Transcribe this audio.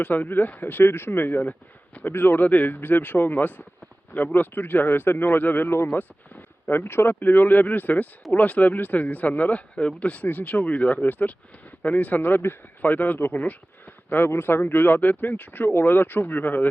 Bile şey düşünmeyin yani. Biz orada değiliz, bize bir şey olmaz. Ya burası Türkiye arkadaşlar, ne olacağı belli olmaz. Yani bir çorap bile yollayabilirseniz, ulaştırabilirseniz insanlara, bu da sizin için çok iyidir arkadaşlar. Yani insanlara bir faydanız dokunur. Yani bunu sakın göz ardı etmeyin çünkü olaylar çok büyük arkadaşlar.